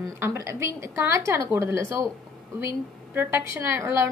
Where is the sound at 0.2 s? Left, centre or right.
Right.